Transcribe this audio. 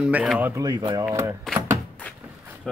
Metal. Yeah, I believe they are. Yeah.